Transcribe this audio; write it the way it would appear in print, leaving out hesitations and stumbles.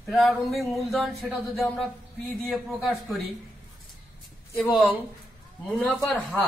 প্রারম্ভিক মূলধন সেটা যদি আমরা পি দিয়ে প্রকাশ করি এবং মুনাফার হার।